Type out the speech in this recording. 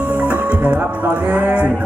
เดี๋ยวครับตอนนี้